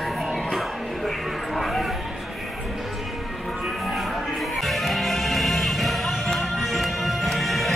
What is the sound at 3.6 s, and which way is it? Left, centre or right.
Music, centre.